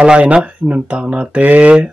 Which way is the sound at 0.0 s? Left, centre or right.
Centre.